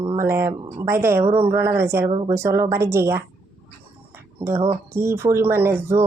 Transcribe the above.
মানে বাইরে রুম রওনা দিয়েছে। আর বাবু কই চলো বাড়ির জায়গা। দেখো কি পরিমাণে।